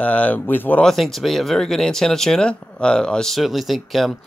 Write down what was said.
With what I think to be a very good antenna tuner. I certainly think